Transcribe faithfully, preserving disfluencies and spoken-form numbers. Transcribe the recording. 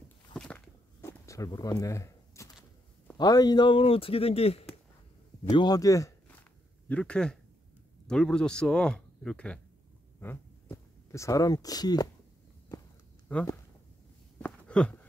잘 모르겠네. 아, 이 나무는 어떻게 된 게 묘하게 이렇게 널브러졌어. 이렇게. 어? 사람 키, 어?